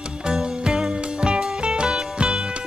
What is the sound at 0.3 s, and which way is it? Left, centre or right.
Music, right.